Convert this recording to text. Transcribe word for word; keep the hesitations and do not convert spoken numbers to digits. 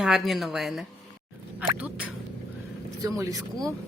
Гарні новини. А тут, в цьому ліску,